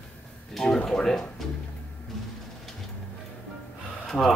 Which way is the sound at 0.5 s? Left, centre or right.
Centre.